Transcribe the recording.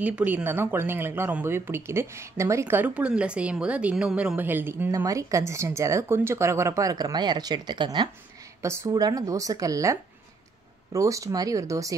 இட்லி பொடி இருந்தால் தான் குழந்தைங்களுக்குலாம் ரொம்பவே பிடிக்குது. இந்த மாதிரி கருப்புளுந்தில் செய்யும்போது அது இன்னுமே ரொம்ப ஹெல்தி. இந்த மாதிரி கன்சிஸ்டன்சி, அதாவது கொஞ்சம் கொரகொரப்பாக இருக்கிற மாதிரி அரைச்சி எடுத்துக்கோங்க. இப்போ சூடான தோசைக்கல்லில் ரோஸ்ட் மாதிரி ஒரு தோசை.